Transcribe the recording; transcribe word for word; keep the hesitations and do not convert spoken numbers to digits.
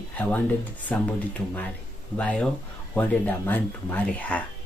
I wanted somebody to marry. Vio wanted a man to marry her.